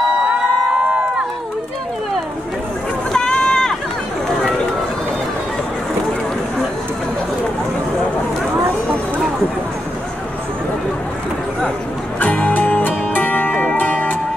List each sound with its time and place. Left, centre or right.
0.3 s crowd: right
3.1 s run: left
12.2 s music: left